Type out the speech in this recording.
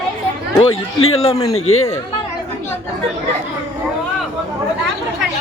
ஓ, இட்லி எல்லாமே இன்னைக்கு.